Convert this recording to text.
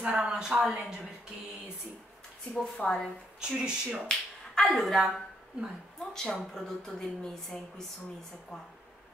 Sarà una challenge perché sì, Si può fare. Ci riuscirò. Allora, Vai. Non c'è un prodotto del mese in questo mese qua.